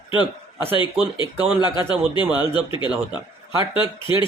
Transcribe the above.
Truck असा एकूण 51 लाखाचा मुद्देमाल जप्त केला होता. हा ट्रक खेड.